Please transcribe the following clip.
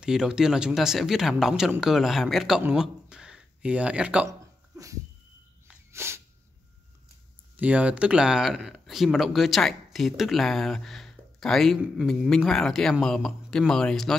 Thì đầu tiên là chúng ta sẽ viết hàm đóng cho động cơ là hàm S cộng đúng không? Thì S cộng thì tức là khi mà động cơ chạy thì tức là cái mình minh họa là cái M này nó.